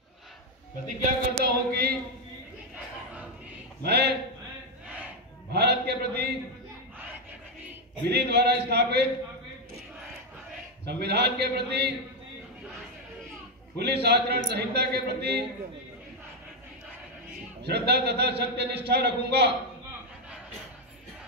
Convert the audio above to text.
प्रतिज्ञा करता हूं कि मैं भारत के प्रति विधि द्वारा स्थापित संविधान के प्रति, पुलिस आचरण संहिता के प्रति श्रद्धा तथा सत्यनिष्ठा रखूंगा।